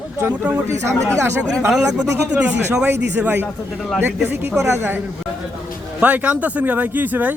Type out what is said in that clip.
মোটামুটি সামনের দিকে আশা করি ভালো লাগবে, দেখি তো দিছি, সবাই দিছে ভাই, দেখতেছি কি করা যায়। ভাই কান্দতেছেন কে ভাই, কি হয়েছে ভাই?